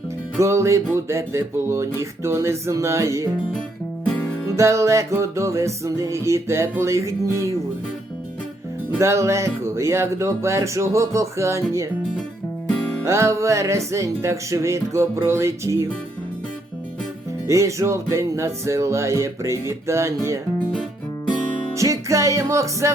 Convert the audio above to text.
Коли буде тепло, ніхто не знає. Далеко до весни і теплих днів, далеко, як до першого кохання, а вересень так швидко пролетів, і жовтень надсилає привітання. Чекаємо.